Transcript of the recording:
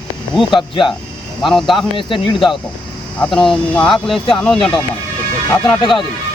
భూ కబ్జా. మనం దాహం వేస్తే నీళ్లు తాగుతాం, అతను ఆకలి వేస్తే అన్నం తింటాం మనం. అతను అట్ట కాదు.